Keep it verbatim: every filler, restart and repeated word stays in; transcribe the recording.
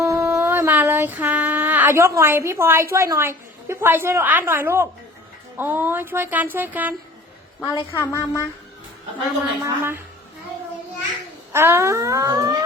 ยมาเลยค่ะเอายกหน่อยพี่พลอยช่วยหน่อย พี่พลอยช่วยเราอาร์ตหน่อยลูก โอ้ยช่วยกันช่วยกัน มาเลยค่ะมามา มามามามา เออ